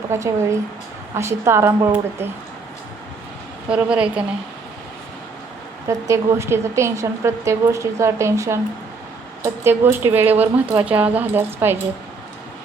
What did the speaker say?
स्वयंपाकाच्या वेळी अशी तारांबळ उडते. बरोबर आहे का नाही? प्रत्येक गोष्टीचं टेन्शन, प्रत्येक गोष्टीचं टेन्शन, प्रत्येक गोष्टी वेळेवर महत्त्वाच्या झाल्याच पाहिजेत.